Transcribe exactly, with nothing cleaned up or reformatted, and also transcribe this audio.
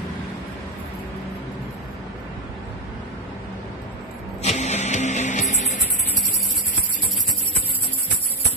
(no speech)